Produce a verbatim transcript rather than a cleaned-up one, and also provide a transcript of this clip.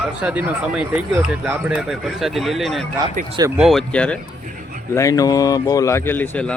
પ્રસાદીનો સમય થઈ ગયો છે એટલે આપણે ભાઈ પ્રસાદી લઈ લઈને. ટ્રાફિક છે બહુ અત્યારે, લાઈનો બહુ લાગેલી છે.